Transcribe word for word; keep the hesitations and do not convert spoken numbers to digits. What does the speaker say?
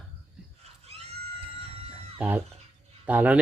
ตา ตาแล้ว